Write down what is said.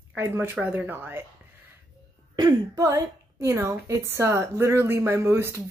I'd much rather not. But, you know, it's literally my most